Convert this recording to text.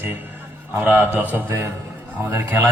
আমরা দর্শকদের আমাদের খেলা।